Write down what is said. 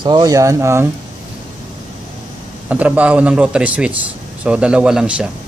So yan ang trabaho ng rotary switch. So dalawa lang siya.